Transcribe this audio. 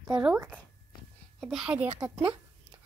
دروك هذه حديقتنا.